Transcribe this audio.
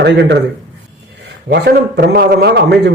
அடைகின்றது. வசனம் பிரமாதமாக அமைந்து.